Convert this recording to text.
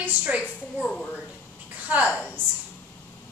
Straightforward because